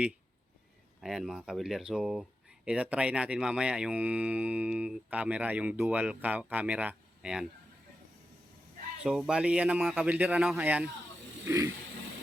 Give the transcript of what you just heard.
Ayan mga kawilder. So, ita-try natin mamaya yung camera, yung dual camera. Ayan. So, bali yan ang mga kawilder, ano? Ayan.